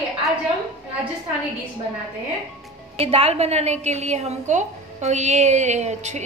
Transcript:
आज हम राजस्थानी डिश बनाते हैं। ये दाल बनाने के लिए हमको ये